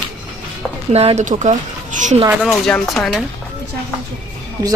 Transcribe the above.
Nerede toka? Şunlardan alacağım bir tane.